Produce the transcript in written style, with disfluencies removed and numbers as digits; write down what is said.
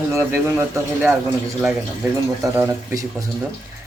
বেগুন ভর্তা হলে আর কোনো কিছু লাগে না, বেগুন ভর্তাটা অনেক বেশি পছন্দ।